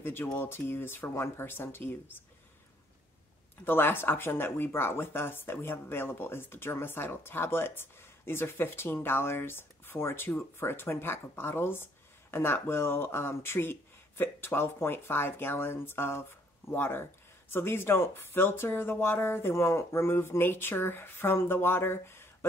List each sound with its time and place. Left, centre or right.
0.0 s speech: left
3.6 s speech: left